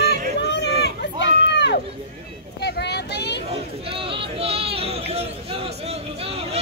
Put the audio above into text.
Let's go! Let's go, Bradley.